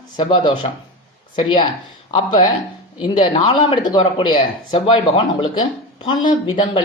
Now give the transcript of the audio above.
செவ்வாய் தோஷம். சரியா? அப்ப இந்த 4ஆம் இடத்துக்கு வரக்கூடிய செவ்வாய் பகவான் உங்களுக்கு பல விதங்கள்.